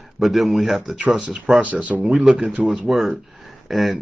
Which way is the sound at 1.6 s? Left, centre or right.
Right.